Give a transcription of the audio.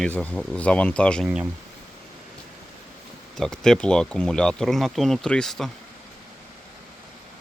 Завантаженням. Так, теплоакумулятор на тонну 300.